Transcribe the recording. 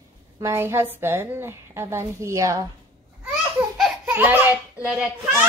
My husband, Evan, he let it.